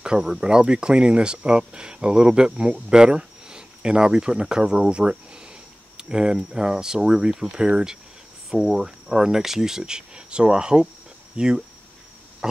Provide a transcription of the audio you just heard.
Covered. But I'll be cleaning this up a little bit more better, and I'll be putting a cover over it, and so we'll be prepared for our next usage. So I hope you